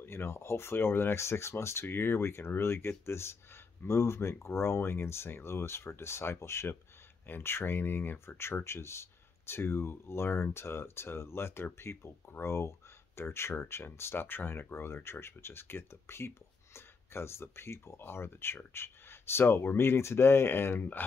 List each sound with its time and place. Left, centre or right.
0.0 s speech: left